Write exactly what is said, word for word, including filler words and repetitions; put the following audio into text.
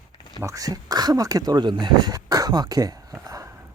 막 새카맣게 떨어졌네요. 새카맣게.